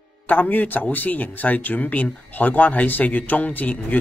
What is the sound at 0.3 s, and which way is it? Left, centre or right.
A man's voice, left.